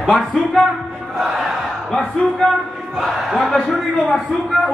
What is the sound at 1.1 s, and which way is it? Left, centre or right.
Crowd, centre.